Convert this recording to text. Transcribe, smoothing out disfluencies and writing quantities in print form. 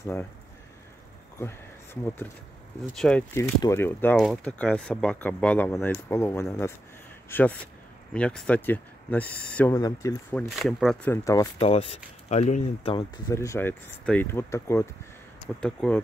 Знаю. Смотрит, изучает территорию. Да, вот такая собака балована, избалована у нас. Сейчас у меня, кстати, на Семином телефоне 7% осталось. А Ленин там вот заряжается, стоит. Вот такой вот.